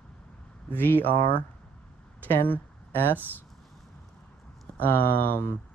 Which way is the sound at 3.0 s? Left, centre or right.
Right.